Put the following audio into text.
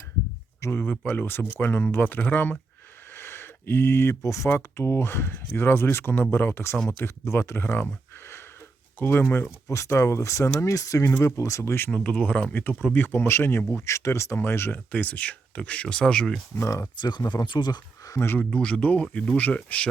Випалювався буквально на 2-3 грами. І по факту відразу різко набирав так само тих 2-3 грами. Коли ми поставили все на місце, він випалився логічно до 2 грам. І то пробіг по машині був 400 майже тисяч. Так що сажеві на французах вони живуть дуже довго і дуже щасливо.